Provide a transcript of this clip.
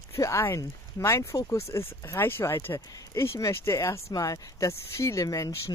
Für einen. Mein Fokus ist Reichweite. Ich möchte erstmal, dass viele Menschen